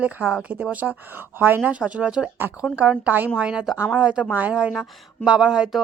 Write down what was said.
খেতে বসা হয় না সচরাচর এখন, কারণ টাইম হয় না। তো আমার হয়তো মায়ের হয় না, বাবার হয়তো।